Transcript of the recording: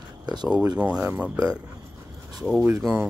That's always gonna have my back. It's always gonna.